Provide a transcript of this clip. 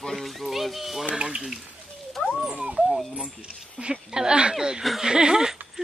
One of the monkeys. What was the monkey? Hello.